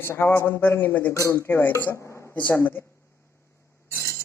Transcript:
हवाबंद बरणीमध्ये भरून ठेवायचं ह्याच्यामध्ये.